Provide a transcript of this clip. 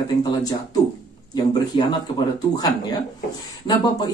Yang telah jatuh, yang berkhianat kepada Tuhan ya. Nah, Bapak